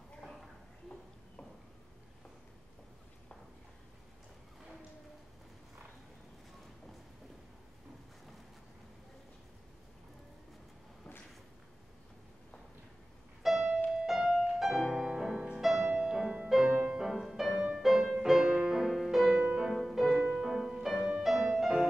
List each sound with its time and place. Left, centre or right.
13.4 s music: centre
15.6 s music: centre